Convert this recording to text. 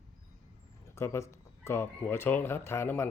ก็ประกอบหัวโช้คนะครับ ทาน้ำมัน